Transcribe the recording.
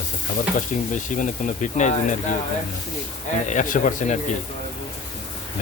আচ্ছা, খাবার কস্টিং বেশি মানে কোনো ফিট নেই, এই জন্য আর কি, মানে 100% আর কি।